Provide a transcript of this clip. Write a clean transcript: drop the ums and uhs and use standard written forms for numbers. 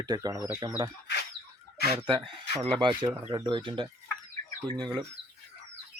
ഇട്ടേക്കാണ്. ഇവരൊക്കെ നമ്മുടെ നേരത്തെ ഉള്ള ബാച്ചുകളാണ്, റെഡ് വൈറ്റിന്റെ കുഞ്ഞുങ്ങളും.